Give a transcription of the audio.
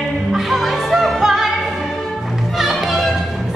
How is your wife? I mean,